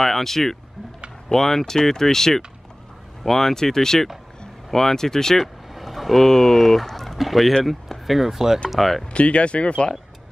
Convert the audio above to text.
All right, on shoot. 1, 2, 3, shoot. 1, 2, 3, shoot. 1, 2, 3, shoot. Ooh. What are you hitting? Finger flat. All right. Can you guys finger flat?